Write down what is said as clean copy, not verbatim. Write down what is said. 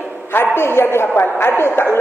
Hadis yang dihafal, ada tak?